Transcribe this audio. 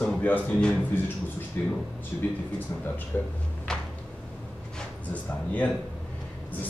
Sam objasnio njenu fizičku suštinu, će biti fiksna tačka za stanje 1. Za